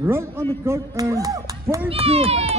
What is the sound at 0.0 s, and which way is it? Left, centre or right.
A man's voice, centre.